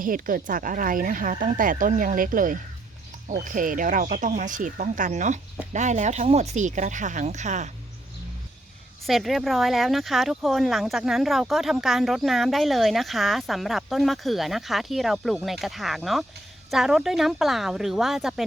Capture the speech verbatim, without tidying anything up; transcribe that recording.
เหตุเกิดจากอะไรนะคะ ตั้งแต่ต้นยังเล็กเลย โอเค เดี๋ยวเราก็ต้องมาฉีดป้องกันเนาะได้แล้วทั้งหมด สี่ กระถางค่ะ เสร็จเรียบร้อยแล้วนะคะ ทุกคนหลังจากนั้นเราก็ทำการรดน้ำได้เลยนะคะสำหรับต้นมะเขือนะคะ ที่เราปลูกในกระถางเนาะจะรดด้วยน้ำเปล่าหรือว่าจะเป็น